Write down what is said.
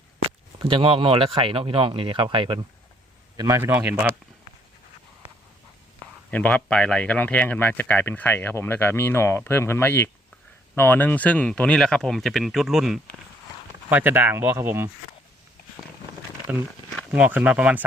เพิ่นจะงอกหน่อและไข่เนาะพี่น้องนี่ครับไข่เพิ่น เห็นไหมพี่น้องเห็นป่ะครับ เห็นป่ะครับปลายไหลกำลังแทงขึ้นมาจะกลายเป็นไข่ครับผมแล้วก็มีหน่อเพิ่มขึ้นมาอีก หน่อหนึ่งซึ่งตัวนี้แหละครับผมจะเป็นจุดรุ่น ว่าจะด่างบ่ครับผม มัน งอกขึ้นมาประมาณ